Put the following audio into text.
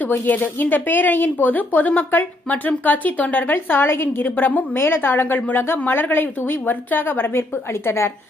துவங்கியது. இந்த பேரணியின் போது பொதுமக்கள் மற்றும் கட்சி தொண்டர்கள் சாலையின் இருபுறமும் மேளதாளங்கள் முழங்க மலர்களை தூவி உற்சாக வரவேற்பு அளித்தனர்.